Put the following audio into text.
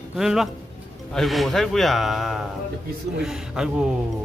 일로 와. 아이고, 살구야. 아이고.